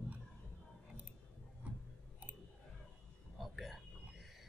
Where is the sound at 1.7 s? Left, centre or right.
Right.